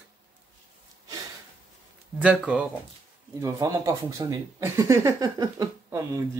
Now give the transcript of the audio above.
D'accord. Il doit vraiment pas fonctionner. Oh mon dieu.